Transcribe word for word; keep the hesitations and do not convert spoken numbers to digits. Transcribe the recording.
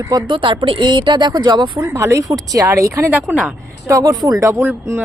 পদ্ম। তারপরে এটা দেখো জবা ফুল ভালোই ফুটছে। আর এখানে দেখো না টগর ফুল, ডবল।